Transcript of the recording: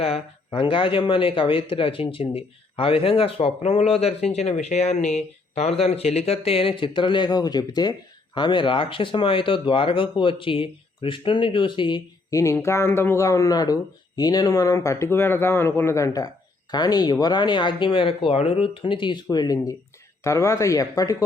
రంగాజమ్మ అనే కవయిత్రి రచించింది. ఆ విధంగా స్వప్నములో దర్శించిన విషయాన్ని తాను తన చెలికత్తె అయిన చిత్రలేఖకు చెబితే ఆమె రాక్షసమాయతో ద్వారకకు వచ్చి కృష్ణుణ్ణి చూసి ఈయన ఇంకా అందముగా ఉన్నాడు, ఈయనను మనం పట్టుకు వెళదాం అనుకున్నదంట. కానీ యువరాణి ఆజ్ఞ మేరకు అనిరుద్ధుని తీసుకువెళ్ళింది. తర్వాత ఎప్పటికో.